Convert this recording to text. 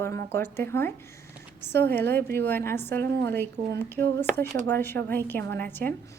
কর্ম করতে হয়। So hello everyone, আসসালামু আলাইকুম। কী অবস্থা সবার, সবাই কেমন আছেন?